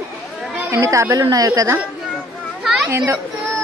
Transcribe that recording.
ఎన్ని తాబేలు ఉన్నాయో కదా ఏందో.